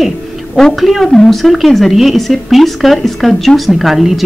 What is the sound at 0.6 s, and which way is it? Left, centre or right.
A woman's voice, centre.